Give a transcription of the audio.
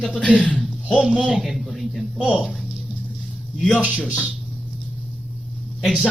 Kapatid, homo 2 Corinthians 4. O. Yosius.